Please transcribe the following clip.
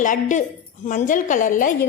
லட்டு மஞ்சள் கலரில்.